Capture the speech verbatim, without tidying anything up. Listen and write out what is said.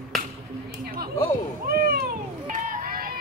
Oh!